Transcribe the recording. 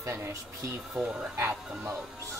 Finish P4 at the most.